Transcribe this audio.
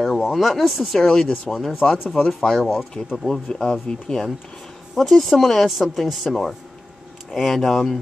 Firewall, not necessarily this one. There's lots of other firewalls capable of VPN. Let's say someone has something similar, and